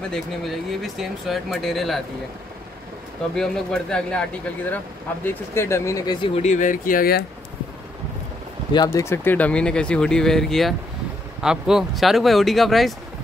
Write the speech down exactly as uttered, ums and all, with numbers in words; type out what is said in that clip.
में देखने मिलेगी। ये भी same sweat material आती है। तो अभी हम लोग बढ़ते हैं अगले आर्टिकल की तरफ। आप देख सकते हैं डमी ने कैसी हुडी वेयर किया गया है। ये आप देख सकते हैं डमी ने कैसी हुडी वेयर किया है। आपको शाहरुख भाई हुडी का प्राइस?